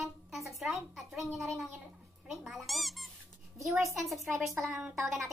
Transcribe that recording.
And subscribe at ring nyo na rin ang ring, bahala kayo. Viewers and subscribers pa lang ang tawagan natin.